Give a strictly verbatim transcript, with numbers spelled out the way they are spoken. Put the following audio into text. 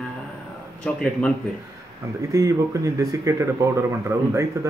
Chocolate ಮನ್ಪುವೆರ್. ಅಂದ್ ಇದು ಈ ಬೊಕ್ಕೊಂಜಿ ಡೆಸಿಕೇಟೆಡ್ ಪೌಡರ್ ಪಂಡ್ರ ಐತದ.